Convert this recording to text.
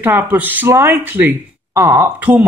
Up slightly up 2.